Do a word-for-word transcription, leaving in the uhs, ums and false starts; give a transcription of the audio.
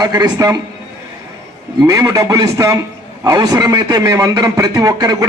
సహకరిస్తాం, మేము డబ్బులు ఇస్తాం. అవసరమైతే మేమందరం ప్రతి ఒక్కరు కూడా.